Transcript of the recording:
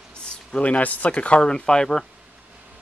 It's really nice. It's like a carbon fiber.